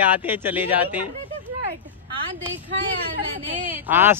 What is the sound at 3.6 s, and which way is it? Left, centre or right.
Speech, centre.